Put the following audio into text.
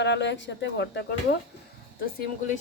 আর আলু একসাথে ভর্তা করব। তো সিমগুলি।